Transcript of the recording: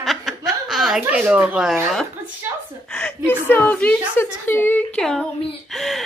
Ah, quelle horreur. Trop de chance. Mais c'est horrible ce truc.